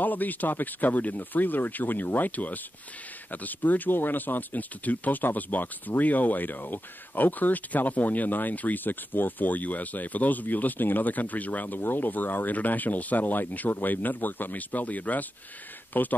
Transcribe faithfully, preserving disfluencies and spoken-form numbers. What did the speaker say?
All of these topics covered in the free literature when you write to us at the Spiritual Renaissance Institute, Post Office Box three oh eight oh, Oakhurst, California, nine three six four four U S A. For those of you listening in other countries around the world over our international satellite and shortwave network, let me spell the address. Post